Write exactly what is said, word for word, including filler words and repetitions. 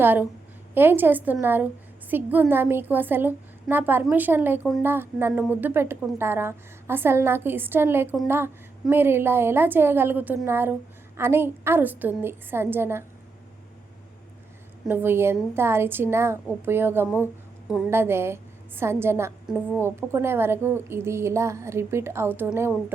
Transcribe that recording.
గారు ఏం చేస్తున్నారు? సిగ్గుందా మీకు అసలు? నా పర్మిషన్ లేకుండా నన్ను ముద్దు పెట్టుకుంటారా? అసలు నాకు ఇష్టం లేకుండా మీరు ఇలా ఎలా చేయగలుగుతున్నారు అని అరుస్తుంది సంజన. నువ్వు ఎంత అరిచినా ఉపయోగము ఉండదే సంజన, నువ్వు ఒప్పుకునే వరకు ఇది ఇలా రిపీట్ అవుతూనే ఉంటుంది.